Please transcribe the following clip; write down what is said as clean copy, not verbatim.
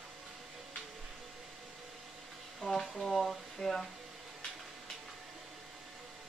Ich brauche für.